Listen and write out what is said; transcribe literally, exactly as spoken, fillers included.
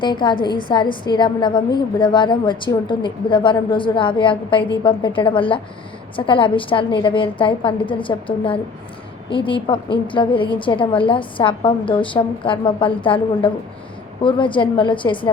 అంతేకాదు, ఈసారి శ్రీరామనవమి బుధవారం వచ్చి ఉంటుంది. బుధవారం రోజు రావి ఆకుపై దీపం పెట్టడం వల్ల సకల అభిష్టాలు నెరవేరుతాయి పండితులు చెబుతున్నారు. ఈ దీపం ఇంట్లో వెలిగించడం వల్ల శాపం, దోషం, కర్మ ఫలితాలు ఉండవు. పూర్వజన్మలో చేసిన.